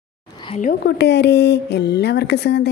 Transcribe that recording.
Hello കൂട്ടുകാരെ, എല്ലാവർക്കും സുഖം.